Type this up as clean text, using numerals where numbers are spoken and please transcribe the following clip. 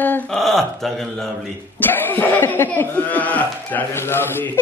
Ah, Doug and lovely. Ah, Doug and lovely.